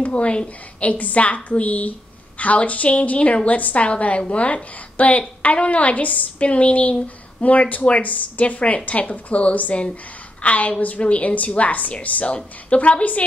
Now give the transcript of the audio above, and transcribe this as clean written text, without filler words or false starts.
Pinpoint exactly how it's changing or what style that I want, but I don't know, I just been leaning more towards different type of clothes than I was really into last year. So you'll probably see.